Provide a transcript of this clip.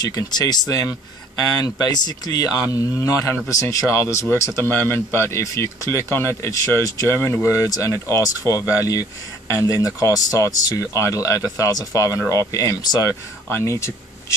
You can test them, and basically I'm not 100% sure how this works at the moment, but if you click on it, it shows German words and it asks for a value, and then the car starts to idle at 1500 RPM. So I need to